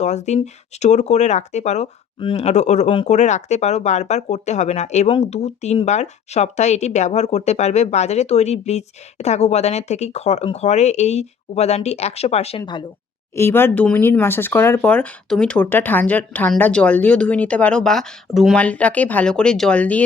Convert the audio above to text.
10 দিন স্টোর করে রাখতে পারো, বারবার করতে হবে না এবং 2-3 বার সপ্তাহে এটি ব্যবহার করতে পারবে। বাজারে তৈরি ব্লিচ থাকা উপাদানের থেকে ঘরে এই উপাদানটি 100% ভালো। এইবার 2 মিনিট মাসাজ করার পর তুমি ঠোঁটটা ঠান্ডা ঠান্ডা জল দিয়েও ধুয়ে নিতে পারো বা রুমালটাকে ভালো করে জল দিয়ে।